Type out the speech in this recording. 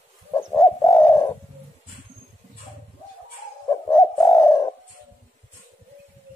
(no speech)